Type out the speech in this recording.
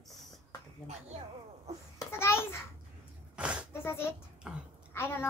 So guys, this was it. I don't know.